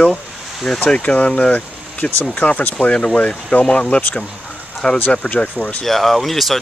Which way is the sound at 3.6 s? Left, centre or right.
Left.